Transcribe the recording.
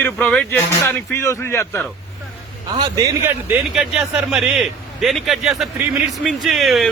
మీరు ప్రొవైడ్ చేసి దానికి ఫీజు వసూలు చేస్తారు. ఆహా, దేనికి కట్ చేస్తారు మరి? దేనికి కట్ చేస్తారు? 3 మినిట్స్ మించి.